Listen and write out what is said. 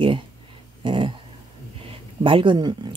이게 맑은.